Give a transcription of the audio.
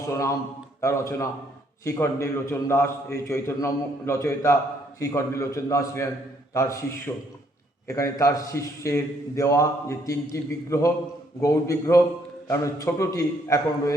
নাম তার রচনা। শ্রীখণ্ডী লোচন দাস, এই চৈতন্য রচয়িতা শ্রীখণ্ডী লোচন দাস ছিলেন তার শিষ্য। এখানে তার শিষ্যের দেওয়া যে তিনটি বিগ্রহ, গৌর বিগ্রহ, তার মধ্যে ছোটোটি এখন রয়েছে।